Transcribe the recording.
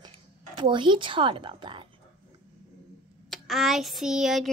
Well, he taught about that. I see a